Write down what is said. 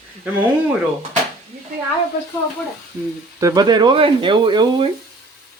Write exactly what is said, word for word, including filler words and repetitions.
એમાં હું રો? એ તો આવે પછી ખબર પડે. તો બધે રોવે ને એવું એવું હોય.